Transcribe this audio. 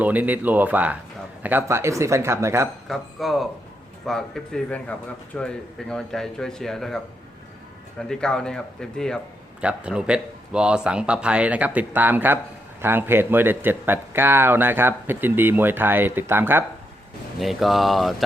โลนิดๆโลฝ่า ครับ นะครับฝาก FC แฟนคลับหน่อยครับ ครับก็ฝาก FC แฟนคลับครับช่วยเป็นกำลังใจช่วยเชียร์ด้วยครับวันที่ 9 นี้ครับเต็มที่ครับ ครับธนูเพชรวอสังประภัยนะครับ ติดตามครับ ทางเพจมวยเด็ด 789 นะครับ เพชรยินดีมวยไทยติดตามครับ นี่ก็